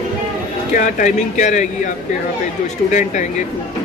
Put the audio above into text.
क्या टाइमिंग क्या रहेगी आपके यहाँ पे जो स्टूडेंट आएंगे?